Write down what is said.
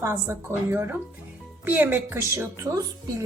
Fazla koyuyorum. Bir yemek kaşığı tuz, 1